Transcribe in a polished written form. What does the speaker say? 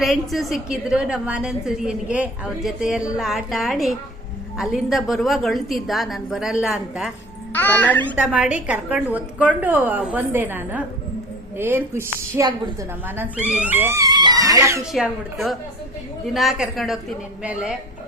Friends ಸಿಕ್ಕಿದ್ರು ನಮ್ಮ ಆನಂದ್ ಸೂರ್ಯನಿಗೆ. ಅವ್ರ ಜೊತೆ ಎಲ್ಲ ಆಟ ಆಡಿ ಅಲ್ಲಿಂದ ಬರುವಾಗ ಅಳ್ತಿದ್ದ, ನಾನು ಬರಲ್ಲ ಅಂತ. ಬಲಂತ ಮಾಡಿ ಕರ್ಕೊಂಡು ಒತ್ಕೊಂಡು ಬಂದೆ ನಾನು. ಏನು ಖುಷಿ ಆಗ್ಬಿಡ್ತು ನಮ್ಮ ಆನಂದ್ ಸೂರ್ಯನಿಗೆ, ಭಾಳ ಖುಷಿ ಆಗ್ಬಿಡ್ತು. ದಿನ ಕರ್ಕೊಂಡು ಹೋಗ್ತೀನಿ ಇನ್ಮೇಲೆ.